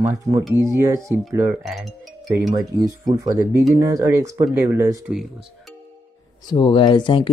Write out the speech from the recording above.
Much more easier, simpler and very much useful for the beginners or expert levelers to use. So guys, thank you.